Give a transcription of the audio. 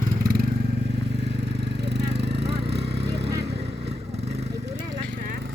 ทีมงานหนึ่งนอนทีมงานหนึ่ง ให้ดูแลรักษา